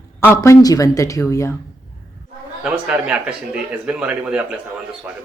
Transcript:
आपण जिवंत ठेवूया. नमस्कार, मी आकाश शिंदे, SBN मराठीमध्ये आपल्या सर्वांचं स्वागत.